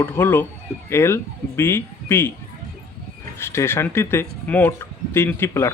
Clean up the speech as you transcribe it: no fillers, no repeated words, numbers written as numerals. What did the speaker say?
হলো LBP। স্টেশনটিতে মোট তিনটি প্ল্যাটফর্ম।